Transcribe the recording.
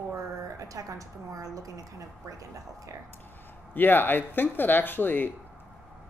For a tech entrepreneur looking to kind of break into healthcare? Yeah, I think that actually